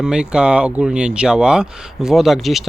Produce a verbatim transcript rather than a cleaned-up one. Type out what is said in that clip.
Myjka ogólnie działa, woda gdzieś tam.